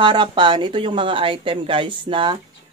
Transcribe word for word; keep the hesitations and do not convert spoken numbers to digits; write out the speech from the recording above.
Harapan, ito yung mga item guys na